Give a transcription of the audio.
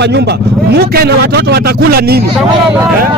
Nyumba, mke na watoto watakula nini? Eh?